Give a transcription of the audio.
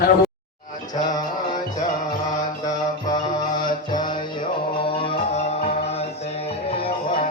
Pacchājātapaccayo,